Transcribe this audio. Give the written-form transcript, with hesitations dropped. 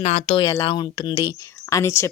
నాతో ఎలా ఉంటుంది అని.